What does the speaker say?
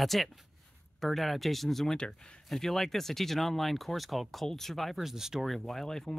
That's it. Bird adaptations in winter. And if you like this, I teach an online course called Cold Survivors, the Story of Wildlife in